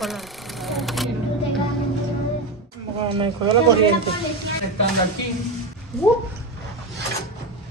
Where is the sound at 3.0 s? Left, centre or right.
Centre.